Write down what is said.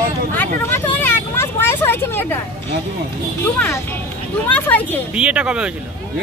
18 বছর 1 মাস বয়স হয়েছে মেয়েটার, 2 মাস হয়েছে। বিয়েটা কবে হয়েছিল?